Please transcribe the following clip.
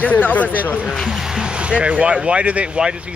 Just the opposite. Okay, why does he